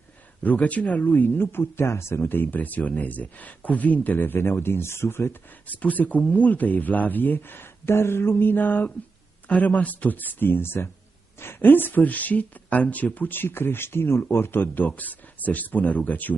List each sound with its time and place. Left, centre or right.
0.4 s speech: left
5.8 s speech: left